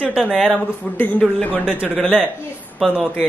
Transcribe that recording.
വിട്ട നേരെ നമുക്ക് ഫുഡ് ഇതിന്റെ ഉള്ളിൽ കൊണ്ടുവച്ച് കൊടുക്കണം അല്ലേ? അപ്പൊ നോക്ക്.